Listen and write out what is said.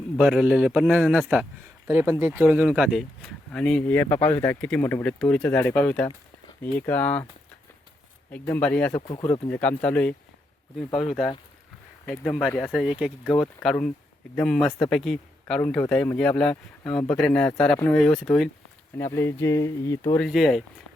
भरलेले पण नसता तरी पण ते चोरून चोरून खाते. आणि हे पाहू शकता किती मोठे मोठे तोरीचे झाडे पाहू शकता. एक एकदम भारी असं खुरखुर म्हणजे काम चालू आहे. तुम्ही पाहू शकता एकदम भारी असं एक एक गवत काढून एकदम मस्तपैकी काढून ठेवत आहे. म्हणजे आपल्या बकऱ्यांना चारा पण व्यवस्थित होईल आणि आपले जे ही तोर जे आहे.